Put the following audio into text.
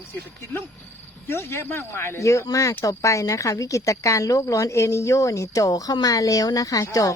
เศรษฐกิจเรื่อง เยอะแยะมากมายเลย เยอะมากต่อไปนะคะ วิกฤตการณ์โลกร้อนเอลนีโญเนี่ยจ่อเข้ามาแล้วนะคะจ่อ